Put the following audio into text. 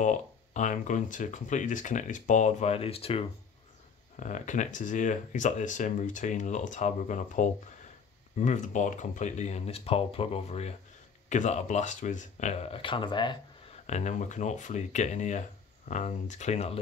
I'm going to completely disconnect this board via these two connectors here. Exactly the same routine, a little tab we're going to pull, remove the board completely, and this power plug over here, give that a blast with a can of air, and then we can hopefully get in here and clean that.